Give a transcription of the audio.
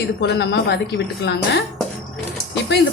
இது போல் நம்ம வதக்கி விட்டுக்கலாங்க. இப்போ இந்த